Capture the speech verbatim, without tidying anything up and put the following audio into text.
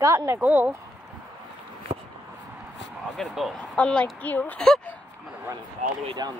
Gotten a goal. I'll get a goal. Unlike you. I'm gonna run it all the way down.